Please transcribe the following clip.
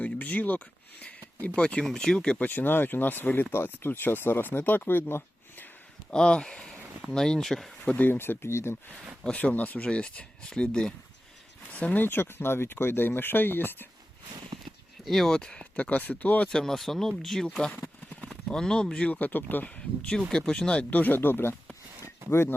Бджілок. І потім бджілки починають у нас вилітати. Тут зараз не так видно. А на інших подивимося, підійдемо. Ось у нас вже є сліди синичок, навіть койде й мишей є. І от така ситуація, у нас воно бджілка, тобто бджілки починають дуже добре видно.